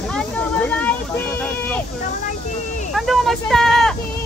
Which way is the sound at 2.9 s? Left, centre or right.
Centre.